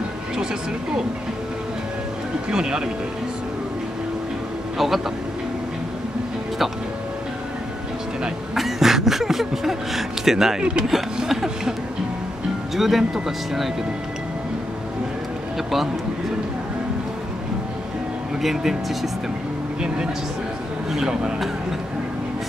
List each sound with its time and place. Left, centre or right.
2.5 s speech: centre
4.7 s speech: centre
8.5 s speech: centre
10.6 s speech: right
11.2 s speech: centre
12.7 s speech: centre
15.5 s a sound: centre
18.4 s speech: centre
20.9 s speech: centre